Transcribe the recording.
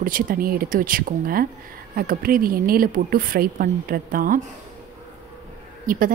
பிடிச்சி தனியாக எடுத்து வச்சுக்கோங்க. அதுக்கப்புறம் இது எண்ணெயில் போட்டு ஃப்ரை பண்ணுறது தான். இப்போ தான்.